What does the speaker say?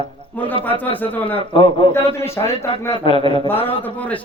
मुलगा 5 वर्षाचा होणार, हो. त्याला तुम्ही शाळेत टाकणार. बरोबर. 12 वाजता पोरं.